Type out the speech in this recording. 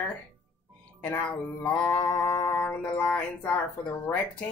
And how long the lines are for the rectangle.